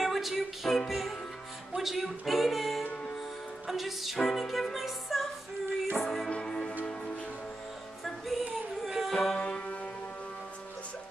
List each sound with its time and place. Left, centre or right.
0.0 s music: centre
6.4 s music: centre
8.0 s female singing: centre
9.1 s music: centre
9.4 s music: left